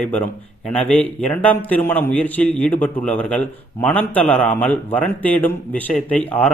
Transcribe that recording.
நடைபெறும். எனவே இரண்டாம் திருமண முயற்சியில் ஈடுபட்டுள்ளவர்கள் மனம் தளராமல் வரன் தேடும் விஷயத்தை.